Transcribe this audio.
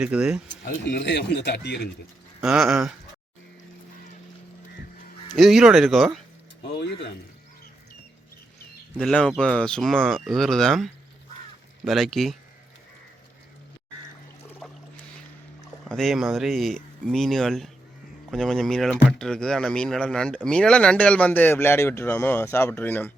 இருக்குது. அது நிறைய வந்து தட்டி எறிஞ்சிட்டு. ஆ ஆ இது உயிரோட இருக்கோ? ஓ, உயிர் தான். இதெல்லாம் இப்போ சும்மா ஏறுதான் விலைக்கு. அதே மாதிரி மீன்கள் கொஞ்சம் கொஞ்சம் மீன்களும் பட்டு இருக்குது. ஆனால் மீன்களாம் நண்டுகள் வந்து விளையாடி விட்டுருவோமோ, சாப்பிட்ருவீனம்.